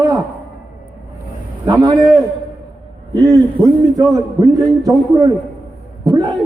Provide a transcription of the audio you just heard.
남한의 이 문재인 정권을.